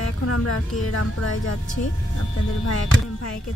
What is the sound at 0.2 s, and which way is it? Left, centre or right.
Speech, left.